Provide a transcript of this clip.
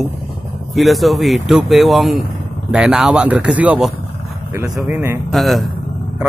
Filosofi hidup wong ndak enak awak greges iku apa? Filosofi ini. Heeh.